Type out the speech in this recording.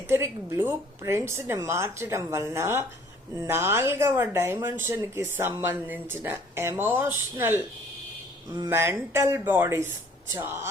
Etheric blue ప్రింట్స్ని మార్చడం వలన నాలుగవ డైమెన్షన్కి సంబంధించిన emotional mental bodies చాలా.